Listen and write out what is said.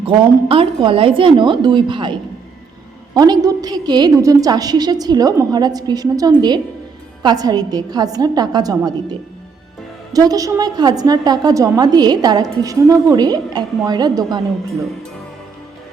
গম আর কলাই যেন দুই ভাই। অনেক দূর থেকে দুজন চাষি এসেছিল মহারাজ কৃষ্ণচন্দ্রের কাছারিতে খাজনার টাকা জমা দিতে। যথাসময় খাজনার টাকা জমা দিয়ে তারা কৃষ্ণনগরে এক ময়রার দোকানে উঠল।